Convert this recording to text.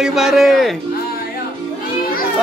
Pare.